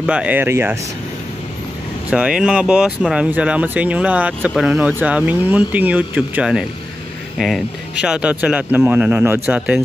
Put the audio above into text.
Areas. So ayun mga boss, maraming salamat sa inyong lahat sa panonood sa aming munting YouTube channel. And shoutout sa lahat ng mga nanonood sa atin.